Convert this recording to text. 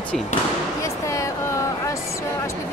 Este, aș